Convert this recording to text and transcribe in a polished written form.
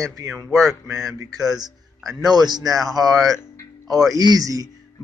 Champion work, man, because I know it's not hard or easy.